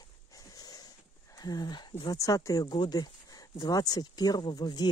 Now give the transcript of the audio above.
20-е годы 21 века.